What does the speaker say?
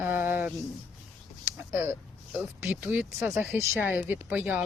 впитується, захищає від появи.